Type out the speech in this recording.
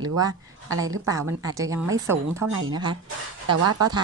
หรือว่าอะไรหรือเปล่ามันอาจจะยังไม่สูงเท่าไหร่นะคะ แต่ว่าก็ทา